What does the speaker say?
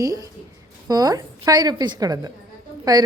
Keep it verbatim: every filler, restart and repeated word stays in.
Four five rupees ಕೊಡೋದು. Five.